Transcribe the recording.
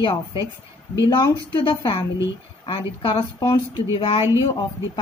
Of x belongs to the family and it corresponds to the value of the